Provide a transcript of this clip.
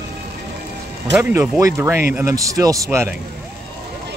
We're having to avoid the rain and I'm still sweating.